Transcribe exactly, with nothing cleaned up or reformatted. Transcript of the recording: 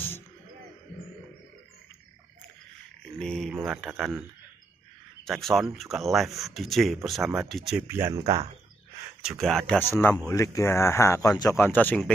Ini mengadakan cek sound juga live D J bersama D J Bianca. Juga ada senam holiknya, konco-konco sing.